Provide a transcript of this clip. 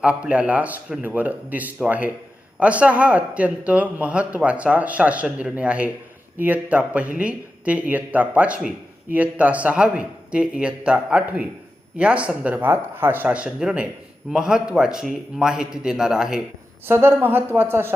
आपल्याला स्क्रीनवर दिसतो आहे. असा हा अत्यंत महत्त्वाचा शासन निर्णय आहे. इयत्ता पहिली ते इयत्ता पाचवी, इयत्ता सहावी ते इयत्ता आठवी या संदर्भात हा शासन निर्णय महत्त्वाची माहिती देणार आहे. सदर महत्त्वाचा.